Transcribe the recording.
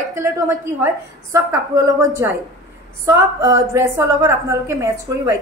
White কালাৰটো আমাৰ কি হয়, চব কাপোৰৰ লগত যায়, চব ড্ৰেছৰ লগত আপোনালোকে মেটচ কৰি হোৱাইট।